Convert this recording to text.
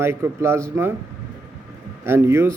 Mycoplasma and use.